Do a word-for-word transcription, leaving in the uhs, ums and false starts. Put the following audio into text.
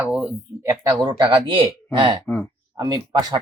একটা গরুর টাকা দিয়ে হ্যাঁ হুম। আমি পাঁচ সাত।